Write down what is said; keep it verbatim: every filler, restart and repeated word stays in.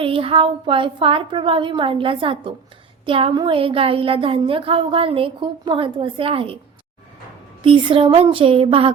हा उपाय फार प्रभावी मानला जातो. त्यामुळे गाईला धान्य खाऊ घालणे खूप महत्त्वाचे आहे. तिसरं म्हणजे.